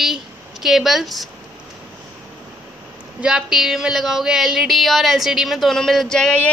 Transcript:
Cables जो आप TV में लगाओगे, एलईडी और एलसीडी में दोनों में लग जाएगा ये।